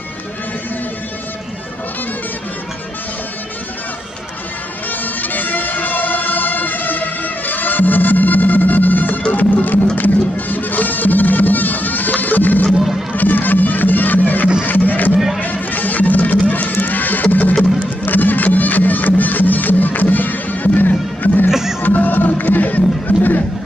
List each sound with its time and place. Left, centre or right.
5.0 s music: left
15.1 s music: centre
15.4 s music: left
21.5 s music: centre
21.8 s music: left